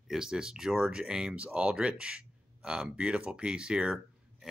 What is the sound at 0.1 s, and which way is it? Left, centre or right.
Speech, centre.